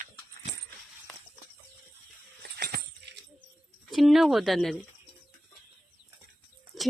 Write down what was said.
చిన్నగా పోతుంది అది.